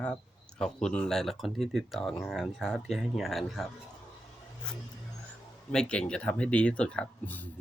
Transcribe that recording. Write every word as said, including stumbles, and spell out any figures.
บ ขอบคุณหลายๆคนที่ติดต่องานครับ ที่ให้งานครับ ไม่เก่งจะทำให้ดีที่สุดครับ